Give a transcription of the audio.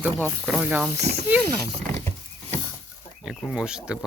Давав кролям сіно, як ви можете.